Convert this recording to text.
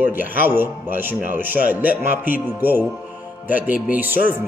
Yahweh, Ba'ashem Yahushai, let my people go that they may serve me.